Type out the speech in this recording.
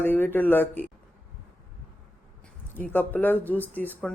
వీటిల్లోకి ఈ కప్పులో జ్యూస్ తీసుకుంటే.